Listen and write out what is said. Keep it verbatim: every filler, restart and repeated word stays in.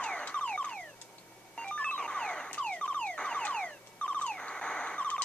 (no speech)